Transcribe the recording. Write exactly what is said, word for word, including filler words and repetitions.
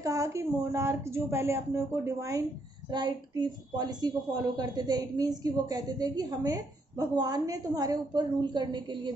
कहा कि मोनार्क जो पहले अपने को डिवाइन राइट की पॉलिसी को फॉलो करते थे, it means कि वो कहते थे कि हमें भगवान ने तुम्हारे ऊपर रूल करने के लिए।